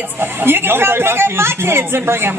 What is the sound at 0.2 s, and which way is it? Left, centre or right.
Speech, right.